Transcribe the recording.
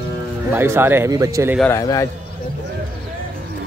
भाई सारे हैवी बच्चे लेकर आए हैं आज।